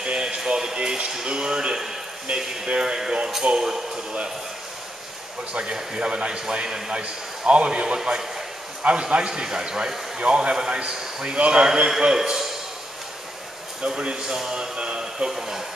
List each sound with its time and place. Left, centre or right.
0.0 s a sound: right
2.5 s a man's voice: centre
5.5 s a man's voice: right
11.3 s a man's voice: right; by 12.4 s centre
13.8 s a man's voice: right